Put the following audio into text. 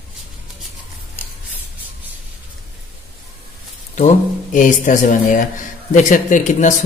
तो ये इस तरह से बनेगा। देख सकते हैं कितना।